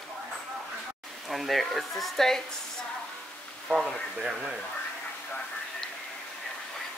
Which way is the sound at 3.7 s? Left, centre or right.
Centre.